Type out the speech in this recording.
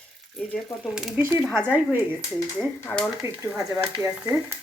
এই যে কত বেশি ভাজাই হয়ে গেছে, এই যে আর অল্প একটু ভাজা বাকি আছে।